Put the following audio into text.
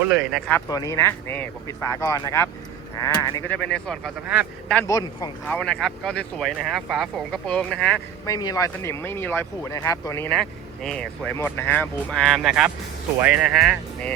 เลยนะครับ ตัวนี้นะนี่ผมปิดฝาก่อนนะครับอันนี้ก็จะเป็นในส่วนของสภาพด้านบนของเขานะครับ ก็สวยๆนะฮะฝาโฝงกระโปรงนะฮะไม่มีรอยสนิมไม่มีรอยผุนะครับ ตัวนี้นะนี่สวยหมดนะฮะ boom arm นะครับ สวยนะฮะนี่